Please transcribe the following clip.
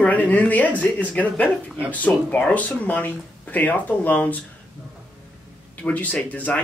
Run and in the exit is going to benefit you. Absolutely. So borrow some money, pay off the loans. What'd you say? Design